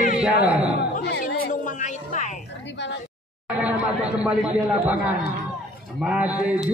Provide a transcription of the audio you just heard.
Jalan. Masih nunung mangait bae. Masuk kembali ke lapangan. Masih.